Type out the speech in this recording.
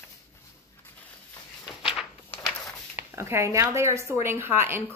Okay, now they are sorting hot and